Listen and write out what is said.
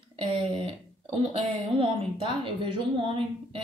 Um homem, tá? Eu vejo um homem.